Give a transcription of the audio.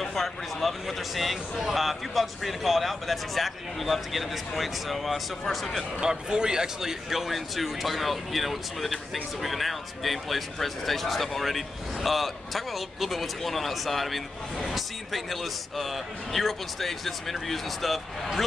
So far, everybody's loving what they're seeing. A few bugs are being called out, but that's exactly what we love to get at this point. So, so far, so good. All right, before we actually go into talking about, you know, some of the different things that we've announced, some gameplay, some presentation stuff already, talk about a little bit what's going on outside. I mean, seeing Peyton Hillis, you were up on stage, did some interviews and stuff.